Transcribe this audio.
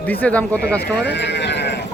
দিছে দাম কত কাস্টমারে?